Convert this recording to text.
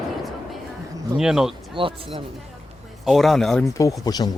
Nie no. Mocno. O rany, ale mi po uchu pociągło.